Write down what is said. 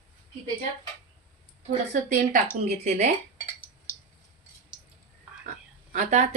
की त्याच्यात थोडंसं तेल टाकून घेतलेलं आहे. आता.